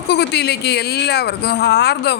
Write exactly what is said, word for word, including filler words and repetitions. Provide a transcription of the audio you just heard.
കുത്തിയിലേക്ക് എല്ലാവർക്കും ഹാർദവ.